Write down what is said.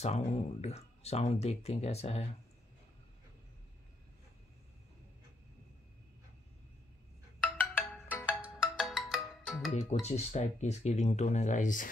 Sound देखते हैं कैसा है। ये कुछ इस टाइप की इसकी रिंगटोन है गाइस।